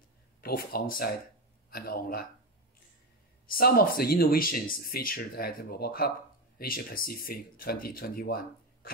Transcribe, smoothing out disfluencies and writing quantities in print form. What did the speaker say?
both on-site and online. Some of the innovations featured at RoboCup Asia Pacific 2021.